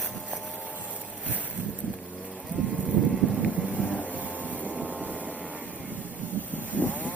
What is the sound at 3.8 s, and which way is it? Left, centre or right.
Vehicle, left.